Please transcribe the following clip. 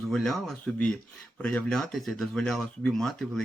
Дозволяла собі проявлятися і дозволяла собі мати великі.